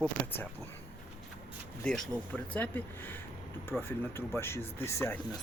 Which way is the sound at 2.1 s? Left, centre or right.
Left.